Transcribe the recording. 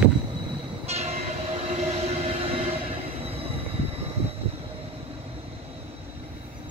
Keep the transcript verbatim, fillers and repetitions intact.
(no speech)